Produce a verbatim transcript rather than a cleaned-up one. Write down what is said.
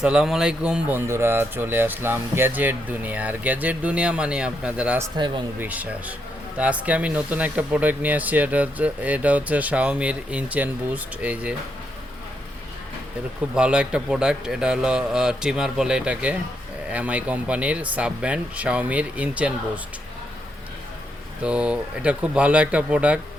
আসসালামু আলাইকুম বন্ধুরা, চলে আসলাম গ্যাজেট দুনিয়া। আর গ্যাজেট দুনিয়া মানে আপনাদের আস্থা এবং বিশ্বাস। তো আজকে আমি নতুন একটা প্রোডাক্ট নিয়ে আসছি, এটা হচ্ছে এটা হচ্ছে শাওমির ইনচেন বুস্ট। এই যে এটা খুব ভালো একটা প্রোডাক্ট, এটা হলো টিমার বলে এটাকে, এমআই কোম্পানির সাব ব্র্যান্ড শাওমির ইনচেন বুস্ট। তো এটা খুব ভালো একটা প্রোডাক্ট।